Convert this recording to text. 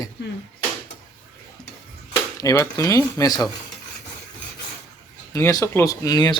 এবার তুমি মেশাও, নিয়ে এসো, ক্লোজ নিয়ে এসো।